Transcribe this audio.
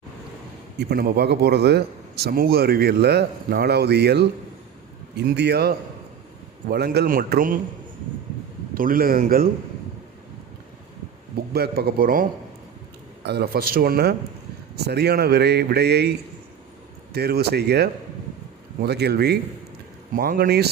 இப்போ நம்ம பார்க்க போகிறது சமூக அறிவியலில் நாலாவது இயல், இந்தியா வளங்கள் மற்றும் தொழிலகங்கள் புக் பேக் பார்க்க போகிறோம். அதில் ஃபஸ்ட்டு ஒன்று, சரியான விடையை தேர்வு செய்க. முத கேள்வி, மாங்கனீஸ்.